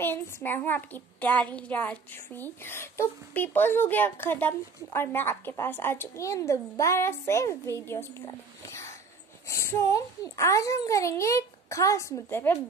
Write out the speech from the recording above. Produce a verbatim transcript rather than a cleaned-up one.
Friends, मैं हूं आपकी प्यारी राजवी। तो पेपर्स हो गया ख़त्म और मैं आपके पास आ चुकी हूँ दोबारा से वीडियोस बनाने। सो, आज हम करेंगे एक खास मुद्दे पे।